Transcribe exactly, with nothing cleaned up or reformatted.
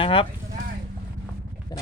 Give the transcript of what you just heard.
นะครับ